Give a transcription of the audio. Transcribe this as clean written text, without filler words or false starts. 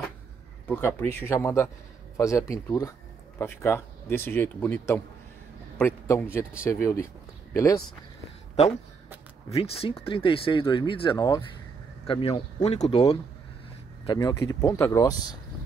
Por capricho, já manda fazer a pintura para ficar desse jeito, bonitão, pretão, do jeito que você viu ali, beleza? Então, 2536 2019, caminhão único dono, caminhão aqui de Ponta Grossa.